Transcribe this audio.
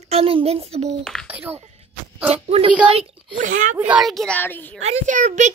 I'm invincible. I don't. What happened? We gotta get out of here. I just heard a big.